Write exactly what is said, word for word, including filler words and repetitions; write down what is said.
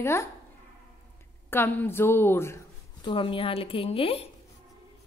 कमजोर, तो हम यहाँ लिखेंगे।